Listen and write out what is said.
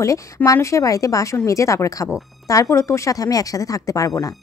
হলে মানুষের বাড়িতে বাসন মেজে তারপরে খাবো, তারপরও তোর সাথে আমি একসাথে থাকতে পারবো না।